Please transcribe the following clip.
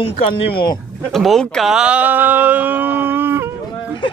公斤添喎。冇咁。